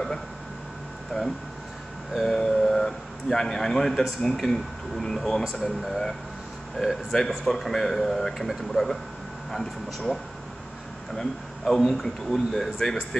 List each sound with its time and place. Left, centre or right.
1.1 s speech: centre
2.1 s a man's voice: centre
7.1 s a man's voice: centre
11.1 s a man's voice: centre